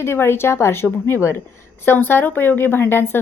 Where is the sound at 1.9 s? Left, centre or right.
Left.